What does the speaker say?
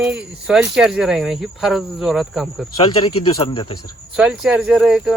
Soil charger आहे ना, ही फार जोरात काम करतो. सॉइल चार्जर किती दिवसातून देताय sir? Soil charger एक.